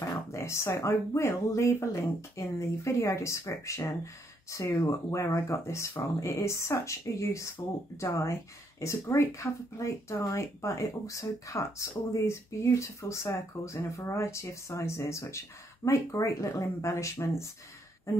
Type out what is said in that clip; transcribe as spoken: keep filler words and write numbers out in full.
About this. So I will leave a link in the video description to where I got this from. It is such a useful die. It's a great cover plate die, but it also cuts all these beautiful circles in a variety of sizes, which make great little embellishments. And